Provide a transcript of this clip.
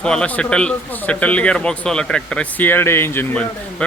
वाला shuttle गिअरबॉक्सवाला tractor आहे, CRD इंजिनमध्ये.